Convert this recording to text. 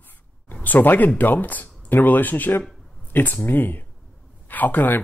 So if I get dumped in a relationship, it's me. How can I